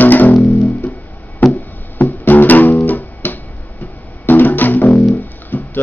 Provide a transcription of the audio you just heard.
(no speech)